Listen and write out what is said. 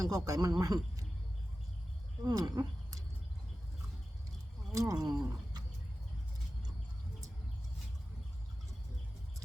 ข้าวไก่มันๆ